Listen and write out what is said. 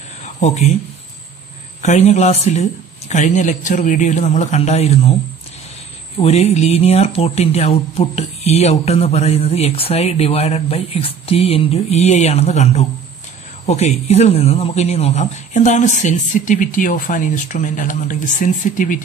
Okay, കഴിഞ്ഞ ക്ലാസ്സിൽ, കഴിഞ്ഞ ലെക്ചർ വീഡിയോയിൽ നമ്മൾ കണ്ടായിരുന്നു ഒരു ലീനിയർ പോർട്ടിന്റെ output E out എന്ന് പറയുന്നത് Xi divided by XT into EI ആണെന്ന് കണ്ടു. ഓക്കെ, ഇതിൽ നിന്ന് നമുക്ക് ഇനി നോക്കാം എന്താണ് sensitivity of an instrument, അല്ലെന്നുണ്ടെങ്കിൽ സെൻസിറ്റിവിറ്റി.